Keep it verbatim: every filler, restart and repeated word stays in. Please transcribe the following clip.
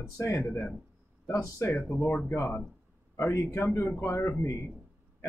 And say unto them, Thus saith the Lord God, Are ye come to inquire of me?